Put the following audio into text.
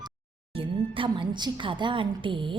ఎంత మంచి కథ అంటే.